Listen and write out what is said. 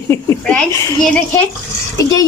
Friends ये देखें, ये।